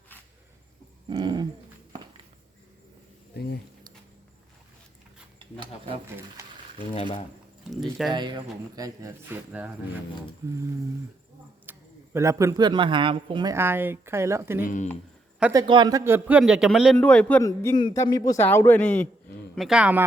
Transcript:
เป็นไง นะครับ ครับผม เป็นไงบ้าง ดีใจ ครับผมใกล้จะเสร็จแล้วนะครับผม เวลาเพื่อนๆมาหาคงไม่อายใครแล้วทีนี้ ถ้าแต่ก่อนถ้าเกิดเพื่อนอยากจะมาเล่นด้วย เพื่อนยิ่งถ้ามีผู้สาวด้วยนี่ ไม่กล้ามา